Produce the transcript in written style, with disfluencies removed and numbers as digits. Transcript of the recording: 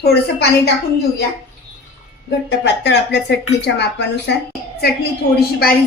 थोडंसं पाणी टाकून घेऊया, घट्ट पातळ आपल्या चटणीच्या मापानुसार. चटणी थोडीशी बारीक.